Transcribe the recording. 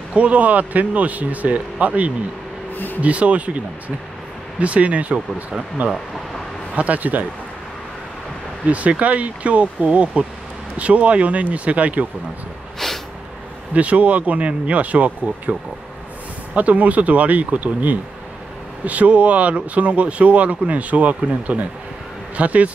行動派は天皇神聖、ある意味理想主義なんですね。で、青年将校ですから、まだ20歳代。で、世界恐慌を昭和4年に世界恐慌なんですよ。で、昭和5年には昭和恐慌。あともう一つ悪いことに、その後、昭和6年、昭和9年とね、立て